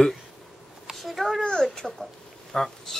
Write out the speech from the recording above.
シロルチョコ。あ。